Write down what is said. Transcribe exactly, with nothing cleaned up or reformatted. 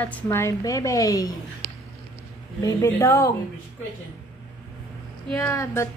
That's my baby. Baby dog. Baby scratching. Yeah, but.